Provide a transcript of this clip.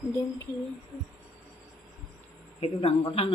Game খেলি আছোঁ। সেইটো ডাঙৰ কথা।